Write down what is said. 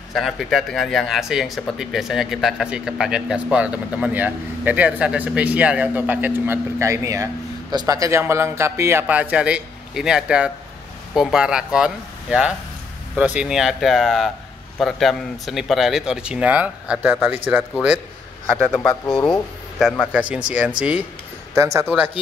Sangat beda dengan yang AC yang seperti biasanya kita kasih ke paket gaspol teman-teman ya. Jadi harus ada spesial ya untuk paket Jumat Berkah ini ya. Terus paket yang melengkapi apa aja, Lik? Ini ada pompa rakon ya. Terus ini ada peredam sniper elite original, ada tali jerat kulit, ada tempat peluru dan magasin CNC. Dan satu lagi.